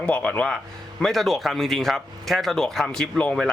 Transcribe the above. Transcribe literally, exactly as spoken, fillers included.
ต้องบอกก่อนว่าไม่สะดวกทำจริงๆครับ แค่สะดวกทำคลิปลงเวลา